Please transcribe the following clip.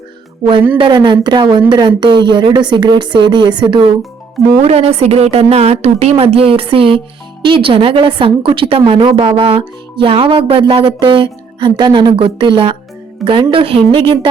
ಒಂದರ ನಂತರ ಒಂದರಂತೆ ಎರಡು ಸಿಗರೇಟ್ ಸೇದಿ ಎಸೆದು ಮೂರನೇ ಸಿಗರೇಟನ್ನ ತುಟಿ ಮಧ್ಯೆ ಇರಿಸಿ, ಈ ಜನಗಳ ಸಂಕುಚಿತ ಮನೋಭಾವ ಯಾವಾಗ ಬದಲಾಗತ್ತೆ ಅಂತ ನನಗೆ ಗೊತ್ತಿಲ್ಲ. ಗಂಡು ಹೆಣ್ಣಿಗಿಂತ.